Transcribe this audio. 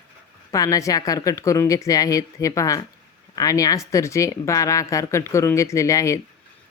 पानाचे आकार कट करून घेतले आहेत, हे पहा. आणि अस्तरचे 12 आकार कट करून घेतलेले आहेत.